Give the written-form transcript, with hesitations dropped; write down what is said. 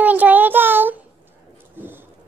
Enjoy your day.